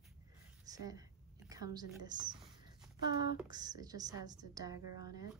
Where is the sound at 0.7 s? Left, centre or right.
Centre.